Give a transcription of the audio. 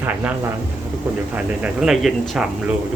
ถ่ายหน้าร้านนะครับทุกคนเดี๋ยวถ่ายในข้างในเย็นฉ่ำเลย